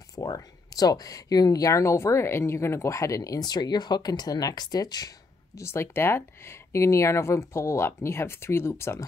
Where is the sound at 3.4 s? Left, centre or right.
Left.